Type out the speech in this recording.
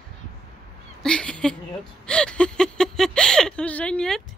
Нет. Уже нет?